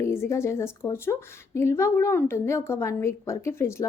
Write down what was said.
ఈజీగా చేసేసుకోవచ్చు. నిల్వ కూడా ఉంటుంది ఒక 1 వీక్ వరకు ఫ్రిడ్జ్లో.